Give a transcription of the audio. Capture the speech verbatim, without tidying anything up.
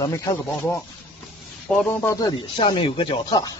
咱们开始包装，包装到这里，下面有个脚踏。